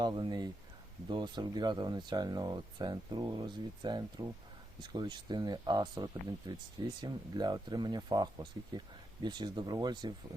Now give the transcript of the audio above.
Направлений до 49-го навчального центру, розвідцентру військової частини А4138 для отримання фаху, оскільки більшість добровольців.